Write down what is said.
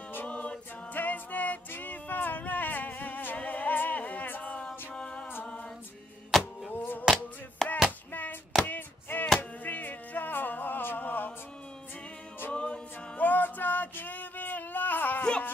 Taste the difference. Oh, refreshment in every drop. Water giving life.